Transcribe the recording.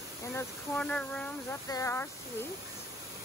In those corner rooms up there are suites.